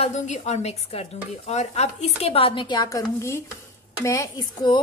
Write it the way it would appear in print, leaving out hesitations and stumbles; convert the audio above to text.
डाल दूंगी और मिक्स कर दूंगी। और अब इसके बाद मैं क्या करूंगी, मैं इसको